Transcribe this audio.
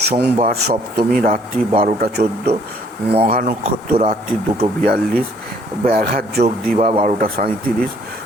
সোমবার সপ্তমী রাত্রি 12টা 14, মঘা নক্ষত্র রাত্রি 2টো 42, ব্যাঘাত যোগ দিবা 12টা 37।